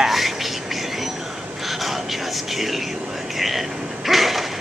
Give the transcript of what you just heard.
Keep getting up. I'll just kill you again.